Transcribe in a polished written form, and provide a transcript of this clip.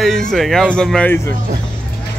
Amazing. That was amazing.